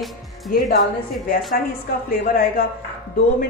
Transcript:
ये डालने से वैसा ही इसका फ्लेवर आएगा। 2 मिनट।